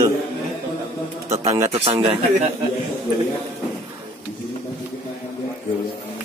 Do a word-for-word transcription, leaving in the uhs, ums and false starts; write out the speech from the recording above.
Tetangga-tetangga.